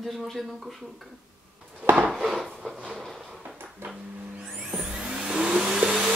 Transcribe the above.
Że masz jedną koszulkę.